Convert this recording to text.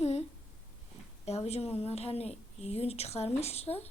Yavrucuğum, onlar hani yün çıkarmışsa.